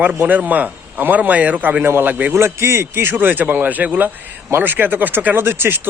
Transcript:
আমার বোনের মা, আমার মায়েরও কাবিননামা লাগবে। এগুলা কি কি শুরু হয়েছে বাংলাদেশে? এগুলা মানুষকে এত কষ্ট কেন দিচ্ছিস?